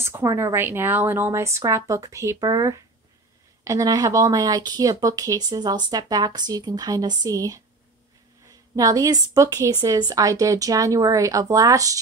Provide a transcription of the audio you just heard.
Corner right now and all my scrapbook paper. And then I have all my IKEA bookcases. I'll step back so you can kind of see. Now these bookcases I did January of last